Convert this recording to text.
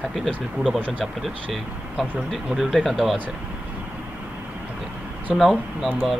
থাকে, that's mean crude operation চ্যাপ্টারের সেই ফাংশনটি মডিউলটা এখানে দেওয়া আছে। Okay, so now number